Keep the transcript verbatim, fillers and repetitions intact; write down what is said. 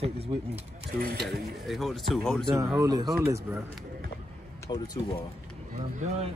Take this with me. Two, you gotta, hey, hold the two, hold the two. Hold it, hold this, bro. Hold the two ball. When I'm done.